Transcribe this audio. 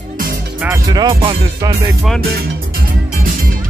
Smash it up on this Sunday Funday.